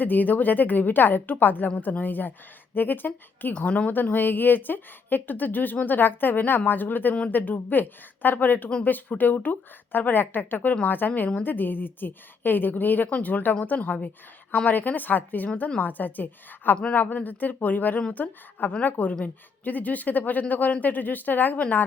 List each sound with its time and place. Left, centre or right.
0.0 s a woman's voice: left
3.7 s speech: left
3.9 s a woman's voice: left